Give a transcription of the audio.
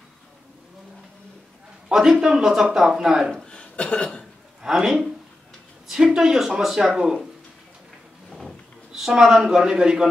अधिकतम लचकता अपनाएर हामी छिट्टै यो समस्याको समाधान गर्ने गरिकन।